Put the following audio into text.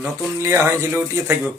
নতুন লিয়া হয়েছিল, ওটি থাকবে।